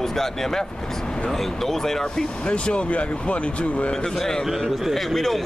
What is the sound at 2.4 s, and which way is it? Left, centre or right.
Speech, left.